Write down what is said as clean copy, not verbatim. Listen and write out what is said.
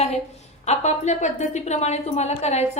आहे. आपापल्या पद्धतीप्रमाणे तुम्हाला करायचं.